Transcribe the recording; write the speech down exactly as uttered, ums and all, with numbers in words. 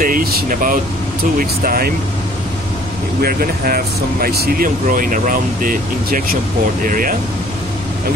Stage, in about two weeks' time, we are gonna have some mycelium growing around the injection port area. And